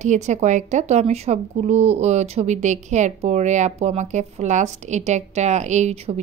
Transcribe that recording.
পাঠিয়েছে কয়েকটা, তো আমি সবগুলো ছবি দেখে এরপরে আপু আমাকে লাস্ট এটা একটা এই ছবি।